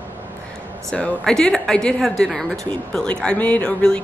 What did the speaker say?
So I did have dinner in between, but like I made a really